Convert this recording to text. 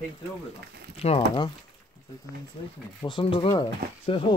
Painted over that. Oh, yeah. So some insulation in. What's under there? Is it a hole?